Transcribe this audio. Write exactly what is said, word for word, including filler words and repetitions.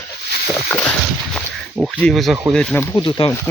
Так. У хлів заходять не буду, там.